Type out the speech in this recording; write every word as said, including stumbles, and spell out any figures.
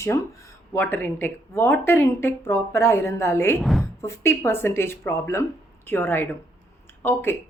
Water intake. Water intake ப்ராப்பராக இருந்தாலே fifty percentage problem cure ஆகிடும். ஓகே.